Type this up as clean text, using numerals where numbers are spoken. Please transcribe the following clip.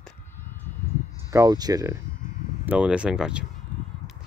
Ca au cerere. De unde să încarce.